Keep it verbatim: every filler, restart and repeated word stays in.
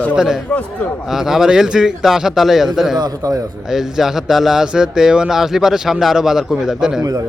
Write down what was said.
তাই না? আচ্ছা, আবার এলসি তো আসার তালেই আছে, তাই না? তারাই আছে। এলসি আসার তালে আছে, তে আসলে পারে সামনে আরো বাজার কমে যাবে, তাই না? কমে যাবে।